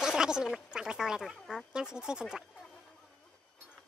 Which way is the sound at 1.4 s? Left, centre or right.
Centre.